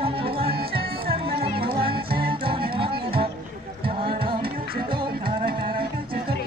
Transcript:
Polanče, Sardana Polanče, done mamila. Kara.